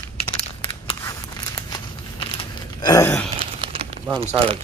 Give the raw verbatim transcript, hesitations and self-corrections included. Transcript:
Bữa hôm sau là.